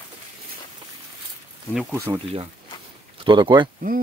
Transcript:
Невкусно вот я. Кто такой?